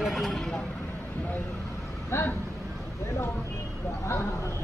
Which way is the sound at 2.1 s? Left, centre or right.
Left.